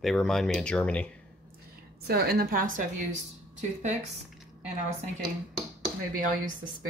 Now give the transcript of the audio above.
They remind me of Germany. So in the past I've used toothpicks, and I was thinking maybe I'll use the spoon.